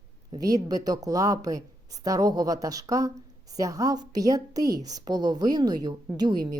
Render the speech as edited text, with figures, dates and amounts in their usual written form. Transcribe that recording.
Відбиток лапи старого ватажка сягав 5,5 дюймів.